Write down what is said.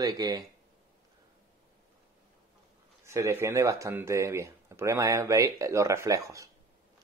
De que se defiende bastante bien. El problema es, veis, los reflejos.